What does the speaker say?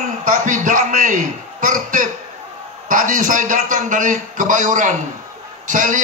Tapi damai, tertib. Tadi saya datang dari Kebayoran. Saya lihat.